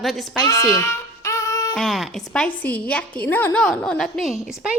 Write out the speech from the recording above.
Not spicy. Ah, spicy. Yucky. No, not me. Spicy.